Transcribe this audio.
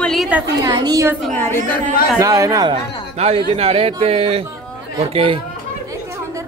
Sin anillos, sin aretes. Nada de nada. Nadie tiene arete. ¿Por qué?